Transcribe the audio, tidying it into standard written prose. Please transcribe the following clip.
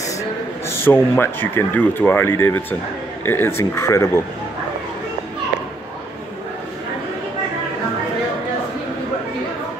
So much you can do to a Harley Davidson. It's incredible.